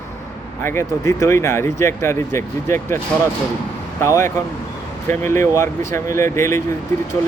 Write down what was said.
আগে তো দিতই না, রিজেক্ট আর রিজেক্ট, রিজেক্টের ছড়াছড়ি। তাও এখন family work visa মিলে ডেইলি যদি 30-40।